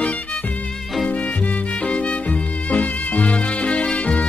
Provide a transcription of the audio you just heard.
(no speech)